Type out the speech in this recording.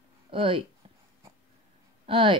Oi. Oi.